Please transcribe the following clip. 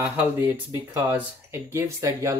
Haldi, it's because it gives that yellow.